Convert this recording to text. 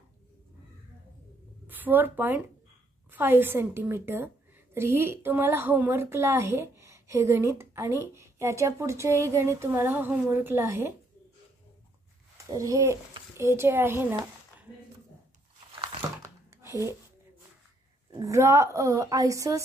4.5 centimeter. तर ही तुम्हाला होमवर्कला आहे हे गणित आणि याच्या पुढचेही गणित तुम्हाला होमवर्कला आहे. तर हे जे आहे ना, हे ड्रॉ आयसो.